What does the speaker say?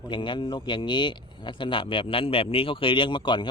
อย่างนั้นนกอย่างนี้ ลักษณะแบบนั้นแบบนี้เขาเคยเลี้ยงมาก่อนครับ